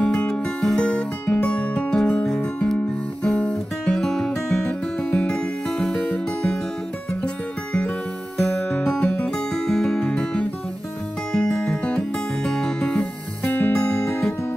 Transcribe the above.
(no speech)